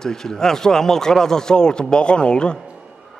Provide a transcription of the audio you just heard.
En son Ahmet Karadan sağ olsun bakan oldu.